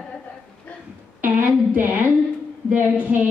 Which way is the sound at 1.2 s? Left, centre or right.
Right.